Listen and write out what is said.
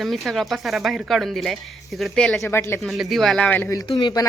मी सगळा पसारा बाहेर काढून दिलाय. इकडे तेलाच्या बाटल्यात म्हणलं दिवा लावायला होईल. तुम्ही पण.